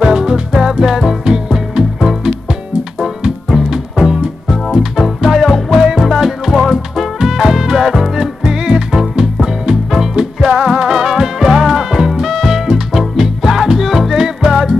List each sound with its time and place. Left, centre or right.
0.0 s music: centre
3.0 s music: centre